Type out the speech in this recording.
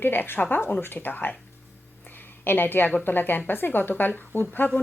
এক সভা অনুষ্ঠিত হয়। এনআইটি আগরতলা ক্যাম্পাসে গতকাল উদ্ভাবনী।